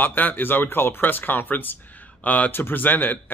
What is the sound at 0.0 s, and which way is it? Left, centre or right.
A man's voice, left.